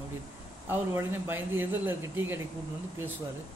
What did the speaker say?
அப்படின்னு. அவர் உடனே பயந்து எதிரில் இருக்க டீ கடைக்கு கூட்டின்னு வந்து பேசுவார்.